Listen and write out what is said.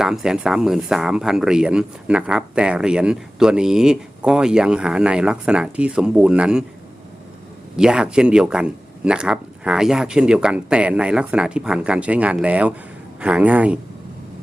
333,000 เหรียญนะครับ แต่เหรียญตัวนี้ก็ยังหาในลักษณะที่สมบูรณ์นั้น ยากเช่นเดียวกันนะครับ หายากเช่นเดียวกัน แต่ในลักษณะที่ผ่านการใช้งานแล้ว หาง่าย